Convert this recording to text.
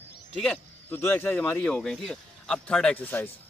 ठीक है। तो दो एक्सरसाइज हमारी ये हो गई, ठीक है। अब थर्ड एक्सरसाइज।